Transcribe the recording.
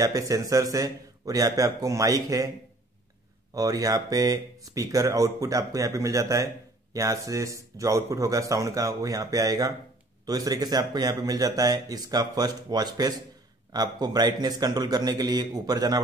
यहाँ पे सेंसर्स है और यहाँ पे आपको माइक है और यहाँ पे स्पीकर आउटपुट आपको यहाँ पे मिल जाता है। यहाँ से जो आउटपुट होगा साउंड का वो यहाँ पे आएगा। तो इस तरीके से आपको यहाँ पे मिल जाता है इसका first watch face. आपको ब्राइटनेस कंट्रोल करने के लिए ऊपर जाना।